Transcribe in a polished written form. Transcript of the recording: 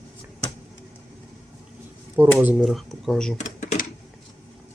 По розмірах покажу.